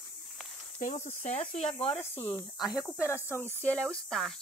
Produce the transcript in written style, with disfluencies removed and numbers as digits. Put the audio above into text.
Tem um sucesso e agora sim, a recuperação em si ela é o start.